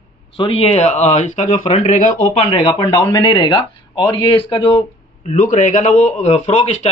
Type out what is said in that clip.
Sorry ये इसका जो फ्रंट रहेगा ओपन रहेगा, अपन डाउन में नहीं रहेगा। और ये इसका जो लुक रहेगा ना वो फ्रॉक स्टाइल।